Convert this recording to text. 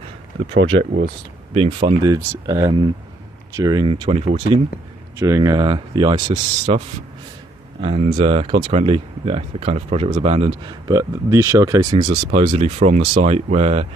The project was being funded during 2014, during the ISIS stuff, and consequently, yeah, the kind of project was abandoned. But these shell casings are supposedly from the site where